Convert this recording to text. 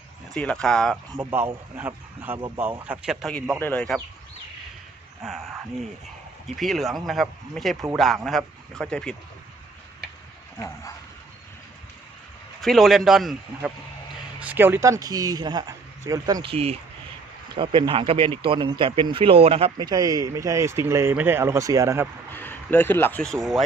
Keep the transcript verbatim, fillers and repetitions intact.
ที่ราคาเบาๆนะครับราคาเบาๆทักแชททัก inbox ได้เลยครับ อ่า นี่อีพีเหลืองนะครับ ไม่ใช่พลูด่างนะครับ ไม่เข้าใจผิด อ่า Philodendron นะครับ Skeleton Key นะฮะ Skeleton Key ก็เป็นหางกระเบนอีกตัวหนึ่งแต่เป็น philo นะครับ ไม่ใช่ไม่ใช่สติงเลย์ไม่ใช่อะโลคาเซียนะครับ เลื่อยขึ้นหลักสวยๆ